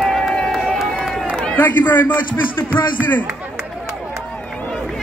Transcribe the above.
Thank you very much, Mr. President.